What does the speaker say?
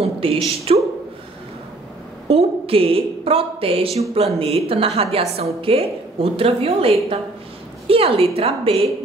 Contexto, o que protege o planeta na radiação o quê? Ultravioleta. E a letra B.